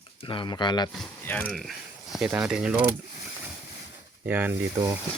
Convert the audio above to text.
Na makalat. Yan. Kita natin yung loob. Yan dito.